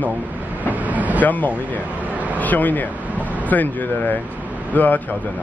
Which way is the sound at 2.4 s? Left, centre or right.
Left.